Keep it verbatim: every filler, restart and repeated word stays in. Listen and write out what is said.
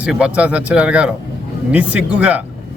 శ్రీ బొత్స సత్యనారాయణ గారు నిస్సిగ్గుగా.